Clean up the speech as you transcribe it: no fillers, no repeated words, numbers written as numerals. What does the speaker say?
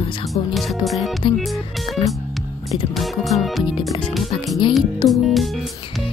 Sakunya satu reteng, karena di tempatku kalau penyedap rasanya pakainya itu.